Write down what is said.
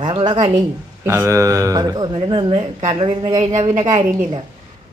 അതാണല്ലോ കളി. അതെ. ഒന്നിന് നിന്ന് കണ്ടു കഴിഞ്ഞാൽ പിന്നെ കാര്യമില്ലല്ലോ.